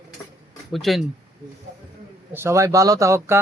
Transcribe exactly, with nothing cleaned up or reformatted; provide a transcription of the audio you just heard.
বুঝছেন? সবাই ভালো থাকা।